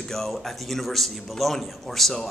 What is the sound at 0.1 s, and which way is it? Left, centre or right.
A man's voice, centre.